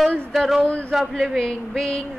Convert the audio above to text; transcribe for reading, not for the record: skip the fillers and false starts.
The rows of living beings.